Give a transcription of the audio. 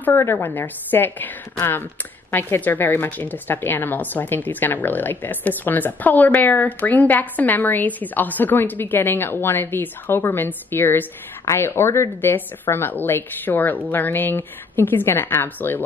Or when they're sick. My kids are very much into stuffed animals, so I think he's gonna really like this. This one is a polar bear. Bringing back some memories, he's also going to be getting one of these Hoberman spheres. I ordered this from Lakeshore Learning. I think he's gonna absolutely